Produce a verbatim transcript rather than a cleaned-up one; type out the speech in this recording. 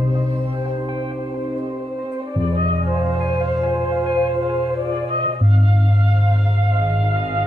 (no speech)